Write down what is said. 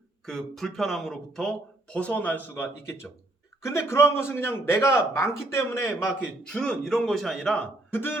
그 불편함으로부터 벗어날 수가 있겠죠. 근데 그러한 것은 그냥 내가 많기 때문에 막 이렇게 주는 이런 것이 아니라 그들